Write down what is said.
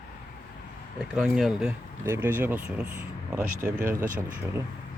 Ekran geldi. Debriyaja basıyoruz. Araç debriyajda çalışıyordu.